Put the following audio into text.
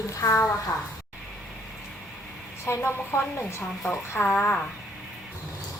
ข้าวอะค่ะ ใช้นมข้น1ช้อนโต๊ะค่ะ